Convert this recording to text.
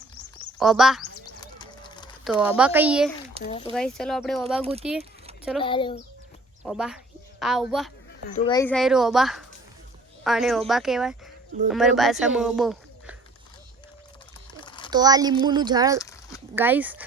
ઓબા. તો ઓબા કહીએ. તો ગાઈસ, ચલો આપણે ઓબા ગોતીએ. ચલો ઓબા, આ ઓબા. તો ગાઈસ, આ રહ્યો ઓબા, આને ઓબા કહેવાય અમારી ભાષામાં ઓબો. તો આ લીંબુનું ઝાડ ગાઈસ.